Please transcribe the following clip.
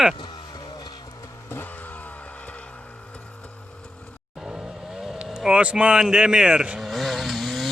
Osman Demir.